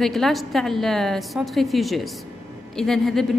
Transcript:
Réglage تاع ال centrifugeuse. إذا هذا.